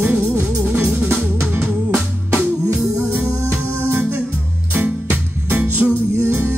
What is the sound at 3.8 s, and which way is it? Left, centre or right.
Music, right.